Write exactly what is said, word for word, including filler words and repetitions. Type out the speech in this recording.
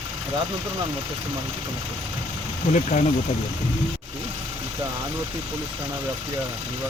ಅದಾದ ನಂತರ ನಾನು ಮತ್ತಷ್ಟು ಮಾಹಿತಿ ತಮಗೆ ಕೊಡ್ತೀನಿ. ಕೊಲೆ ಕಾರಣ ಗೊತ್ತಾಗಿದೆ? ಈತ ಆನವಟ್ಟಿ ಪೊಲೀಸ್ ಠಾಣಾ ವ್ಯಾಪ್ತಿಯ ನಿವಾಸಿ.